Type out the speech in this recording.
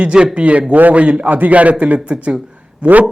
BJPയെ ഗോവയിൽ അധികാരത്തിലെത്തിച്ച് വോട്ട്